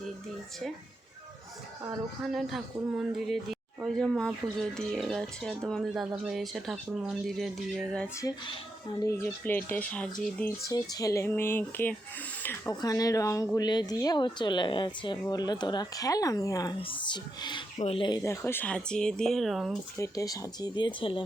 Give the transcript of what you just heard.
দিয়েছে। আর ওখানে ঠাকুর মন্দিরে দিয়ে ওই যে মা পুজো দিয়ে গেছে, আর তোমাদের দাদাভাই এসে ঠাকুর মন্দিরে দিয়ে গেছে। আর এই যে প্লেটে সাজিয়ে দিয়েছে ছেলে মেয়েকে, ওখানে রং গুলে দিয়ে ও চলে গেছে। বললো তোরা খেল, আমি আসছি বলে। এই দেখো সাজিয়ে দিয়ে রং প্লেটে সাজিয়ে দিয়ে ছেলে।